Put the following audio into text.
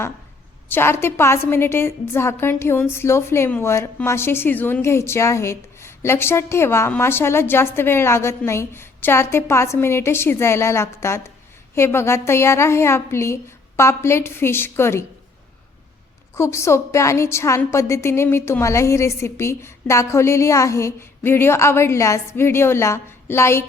4 ते 5 मिनिटे झाकण ठेवून स्लो फ्लेमवर मासे शिजवून घ्यायचे आहेत. लक्षात ठेवा, माशाला जास्त वेळ लागत नाही, 4 ते 5 मिनिटे शिजायला लागतात. हे बघा, तयार आहे आपली पापलेट फिश करी. खूप सोप्या आणि छान पद्धतीने मी तुम्हाला ही रेसिपी दाखवलेली आहे. व्हिडिओ आवडल्यास व्हिडिओला लाईक.